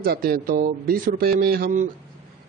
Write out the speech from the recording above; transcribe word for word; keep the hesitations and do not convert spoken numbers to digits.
जाते हैं तो बीस रुपये में हम।